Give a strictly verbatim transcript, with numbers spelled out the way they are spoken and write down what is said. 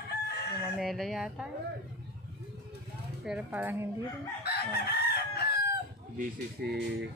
Gumamela yata. Pero parang hindi rin. Oh. Busy si.